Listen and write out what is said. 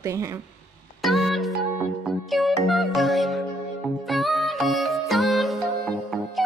हैं।